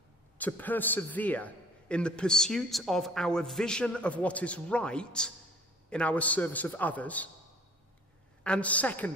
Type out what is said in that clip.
To persevere in the pursuit of our vision of what is right in our service of others. And secondly,